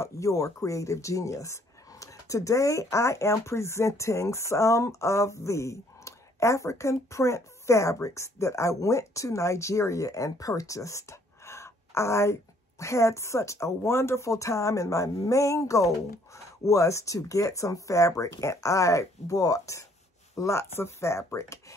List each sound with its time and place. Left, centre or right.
0.0 s speech: left